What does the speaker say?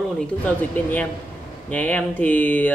Luôn hình thức giao dịch bên nhà em. Nhà em thì.